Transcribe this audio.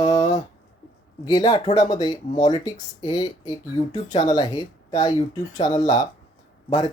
गेल्या आठवड्यामध्ये मॉलिटिक्स हे एक यूट्यूब चॅनल आहे, त्या यूट्यूब चॅनलला भारतीय.